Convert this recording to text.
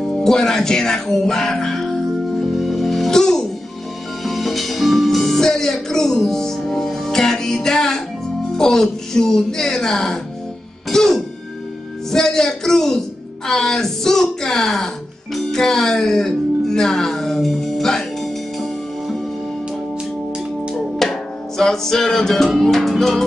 Guarachera cubana. Tú, Celia Cruz, Caridad Ochunera. Tú, Celia Cruz, Azúcar Carnaval. Salsero del mundo.